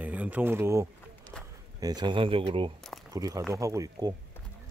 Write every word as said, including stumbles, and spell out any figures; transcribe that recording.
연통으로 예, 정상적으로 불이 가동하고 있고.